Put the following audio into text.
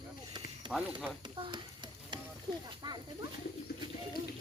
ขอลูกหน่อย ขี่กลับบ้านไปบ่